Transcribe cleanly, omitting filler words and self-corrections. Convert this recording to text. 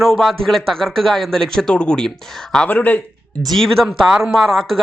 ഉപാധികളെ തകർക്കുക എന്ന ലക്ഷ്യത്തോടു കൂടിയും അവരുടെ ജീവിതം താറുമാറാക്കുക.